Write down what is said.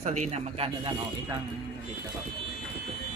Gasolina, magkano lang oh, isang litro.